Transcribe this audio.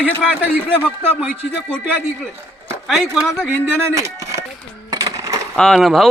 हेच राहतात इकडे, फक्त म्हैशीच्या कोट्यात इकडे काही कोणाचं घेणं देणं नाही. आणि भाऊ.